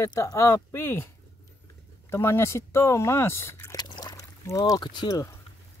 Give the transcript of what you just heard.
Kereta api. Temannya si Thomas. Wow, kecil.